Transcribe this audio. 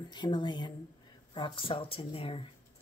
Himalayan rock salt in there.